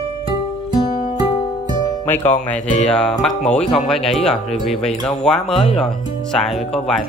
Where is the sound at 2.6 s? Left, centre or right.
Left.